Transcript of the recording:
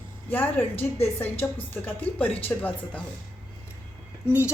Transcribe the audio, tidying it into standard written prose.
या रणजित देसाईंच्या पुस्तकातील परिच्छेद वाचत आहोत. निज.